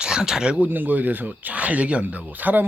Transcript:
참 잘 알고 있는 거에 대해서 잘 얘기한다고. 사람.